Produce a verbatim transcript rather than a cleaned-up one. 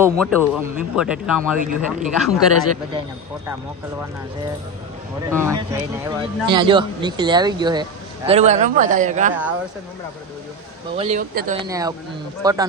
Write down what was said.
બહુ મોટું ઇમ્પોર્ટન્ટ કામ આવી ગયું છે, એ કામ કરે છે. બધાને ફોટા મોકલવાના છે. હોટલમાં જઈને આવ્યા. અહીંયા જો નિખિલ આવી ગયો છે, ગરબા રમવા થાય કા? આ વર્ષે હમણાં પર દોજો. ઓલી વખતે તો એને ફોટા.